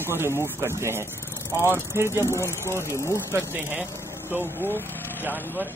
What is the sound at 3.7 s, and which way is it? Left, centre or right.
Speech, right.